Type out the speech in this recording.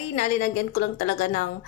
Na linagyan ko lang talaga ng